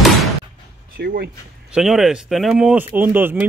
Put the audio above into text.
Sí, güey. Señores, tenemos un 2000.